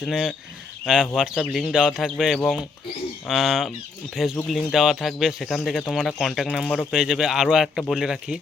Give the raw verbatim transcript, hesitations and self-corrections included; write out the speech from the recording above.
WhatsApp link দেওয়া থাকবে এবং ফেসবুক লিঙ্ক দেওয়া থাকবে, সেখান থেকে তোমরা কন্ট্যাক্ট নাম্বারও পেয়ে যাবে। আরও একটা বলে রাখি।